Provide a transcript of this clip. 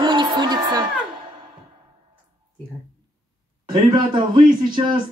Не судится. Тихо. Ребята, вы сейчас.